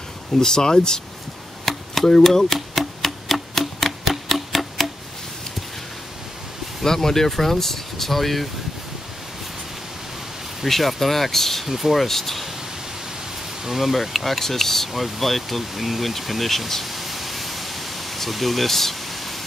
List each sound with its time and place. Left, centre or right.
0.4 s speech: centre
1.7 s a sound: centre
2.2 s typewriter: centre
6.8 s speech: centre
10.7 s speech: centre
11.6 s speech: centre
13.7 s speech: centre
14.9 s speech: centre
16.9 s pink noise: centre